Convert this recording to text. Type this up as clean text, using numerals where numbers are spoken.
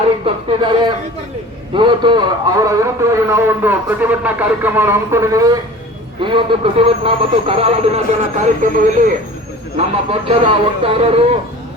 ತಪ್ಪಿದ್ದಾರೆ. ಇವತ್ತು ಅವರ ವಿರುದ್ಧವಾಗಿ ನಾವು ಒಂದು ಪ್ರತಿಭಟನಾ ಕಾರ್ಯಕ್ರಮವನ್ನು ಹಮ್ಮಿಕೊಂಡಿದ್ದೀವಿ. ಈ ಒಂದು ಪ್ರತಿಭಟನಾ ಮತ್ತು ಕರಾಳ ದಿನಾಚರಣಾ ಕಾರ್ಯಕ್ರಮದಲ್ಲಿ ನಮ್ಮ ಪಕ್ಷದ ವಕ್ತಾರರು.